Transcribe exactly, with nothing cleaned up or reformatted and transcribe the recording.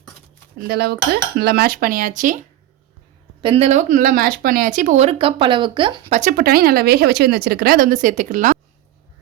இந்த அளவுக்கு நல்லா மேஷ் பண்ணியாச்சு. இப்போ இந்த அளவுக்கு நல்லா மேஷ் பண்ணியாச்சு. இப்போ ஒரு கப் அளவுக்கு பச்சை பட்டாணி நல்லா வேக வச்சு வந்து வச்சுருக்கிறேன். அதை வந்து சேர்த்துக்கலாம்.